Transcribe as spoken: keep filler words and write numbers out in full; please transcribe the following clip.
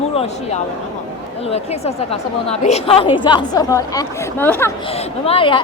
မှုတော့ရှိတာပေါ့နော်ဟုတ်အဲ့လိုပဲခေတ်ဆက်ဆက်ကစပွန်ဆာပေးရနေကြဆိုတော့အဲမမမမတွေက။